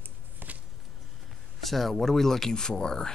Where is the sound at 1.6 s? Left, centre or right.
Centre.